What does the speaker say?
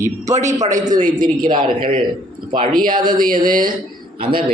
இப்படி படைத்து வைத்திருக்கிறார்கள். இப்போ அழியாதது எது? அந்த